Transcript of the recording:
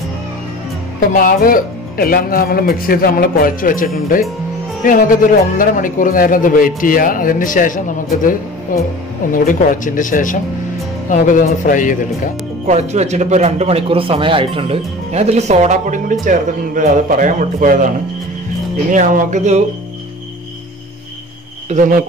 ഇപ്പം മാവ് എല്ലാം നമ്മൾ മിക്സ് ചെയ്ത് നമ്മൾ കുഴച്ച് വെച്ചിട്ടുണ്ട്. ഇനി നമുക്കിതൊരു 1.5 മണിക്കൂർ നേരം ഇത് വെയിറ്റ് ചെയ്യുക. അതിന് ശേഷം നമുക്കിത് ഒന്നുകൂടി കുഴച്ചതിന് ശേഷം നമുക്കിതൊന്ന് ഫ്രൈ ചെയ്തെടുക്കാം. കുഴച്ച് വെച്ചിട്ട് ഇപ്പോൾ 2 മണിക്കൂർ സമയമായിട്ടുണ്ട്. ഞാൻ ഇതിൽ സോഡാപ്പൊടിയും കൂടി ചേർത്തിട്ടുണ്ട്, അത് പറയാൻ വിട്ടുപോയതാണ്. ഇനി നമുക്കിതൊന്ന്